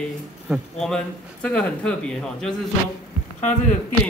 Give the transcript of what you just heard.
我们这个很特别哈，就是说它这个电。